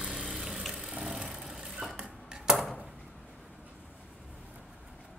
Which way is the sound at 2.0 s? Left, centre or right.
Centre.